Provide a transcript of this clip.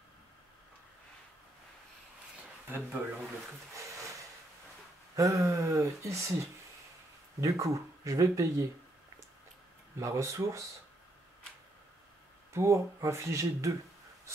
Pas de bol, hein, de l'autre côté. Ici, du coup, je vais payer ma ressource pour infliger 2.